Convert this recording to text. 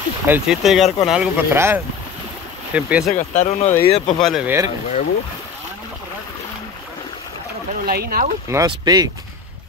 El chiste es llegar con algo para atrás. Si empieza a gastar uno de ida, pues vale verga. Huevo. Pero la in out. No speak.